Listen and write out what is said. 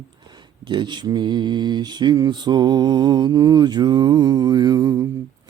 Geçmişin sonucuyum.